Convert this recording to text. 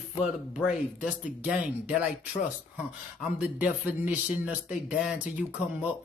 For the brave, that's the game that I trust, huh? I'm the definition of stay down till you come up.